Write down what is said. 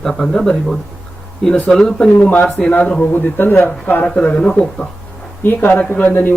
ಅಂದ್ರೆ ಬರಿಬಹುದು. ಇನ್ನು ಸ್ವಲ್ಪ ನಿಮ್ಮ ಮಾರ್ಕ್ಸ್ ಏನಾದ್ರೂ ಹೋಗೋದಿತ್ತಂದ್ರ ಕಾರಕದಾಗನ ಹೋಗ್ತಾವ. ಈ ಕಾರಕಗಳನ್ನ ನೀವು.